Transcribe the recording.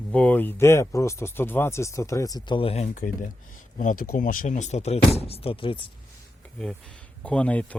Бо йде просто 120-130, то легенько йде. Бо на таку машину 130 коней то.